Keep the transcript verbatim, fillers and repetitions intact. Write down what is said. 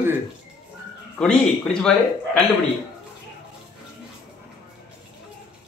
குடி, குடிச்சு பாரு, கண்டுபிடி.